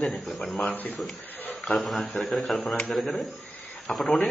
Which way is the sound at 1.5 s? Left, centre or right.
Centre.